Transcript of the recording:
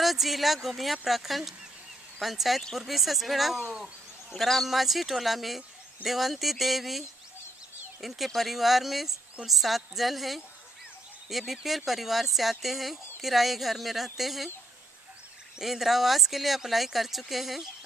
जिला गोमिया प्रखंड पंचायत पूर्वी ससबेड़ा ग्राम माझी टोला में देवंती देवी, इनके परिवार में कुल 7 जन हैं। ये बीपीएल परिवार से आते हैं, किराए घर में रहते हैं। ये इंदिरा आवास के लिए अप्लाई कर चुके हैं।